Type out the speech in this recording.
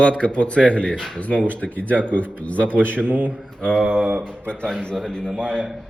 Кладка по цеглі, знову ж таки, дякую за площину. Питань взагалі немає.